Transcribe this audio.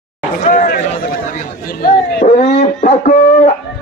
Pradip Thakur.